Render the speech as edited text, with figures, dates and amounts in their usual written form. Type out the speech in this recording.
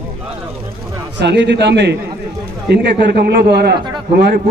सानिध्यता में इनके कर कमलों द्वारा हमारे।